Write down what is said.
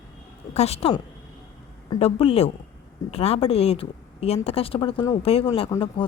కష్టం, డబ్బులు లేవు, రాబడి లేదు, ఎంత కష్టపడుతున్నా ఉపయోగం లేకుండా.